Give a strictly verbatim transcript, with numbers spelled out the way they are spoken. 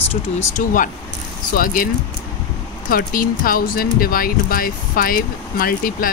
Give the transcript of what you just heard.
To two is to one. So again thirteen thousand divide by five multiply.